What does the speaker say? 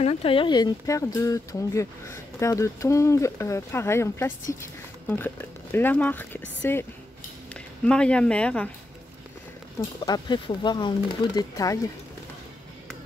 À l'intérieur, il y a une paire de tongs. Paire de tongs, pareil, en plastique. Donc la marque, c'est Mariamère. Donc après, il faut voir, hein, au niveau des tailles.